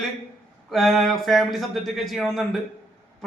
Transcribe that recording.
Family subject ഒക്കെ ചെയ്യണമെന്നുണ്ട്.